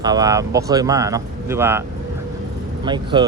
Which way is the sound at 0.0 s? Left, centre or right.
Centre.